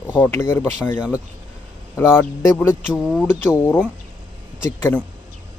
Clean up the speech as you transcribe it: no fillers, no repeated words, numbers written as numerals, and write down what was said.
ഹോട്ടലിൽ കയറി ഭക്ഷണം കഴിക്കാം. നല്ല നല്ല അടിപൊളി ചൂട് ചോറും ചിക്കനും.